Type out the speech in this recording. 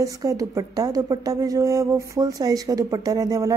इसका दुपट्टा भी जो है वो फुल साइज का दुपट्टा रहने वाला।